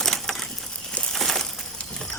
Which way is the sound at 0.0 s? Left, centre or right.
Centre.